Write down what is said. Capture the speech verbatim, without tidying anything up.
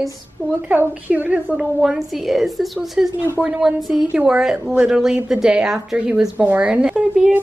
Look how cute his little onesie is. This was his newborn onesie. He wore it literally the day after he was born. Gonna be a